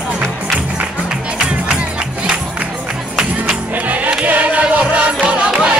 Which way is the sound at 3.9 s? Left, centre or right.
Right.